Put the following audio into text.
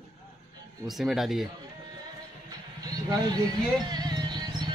उसी में डालिए। गाइस देखिए।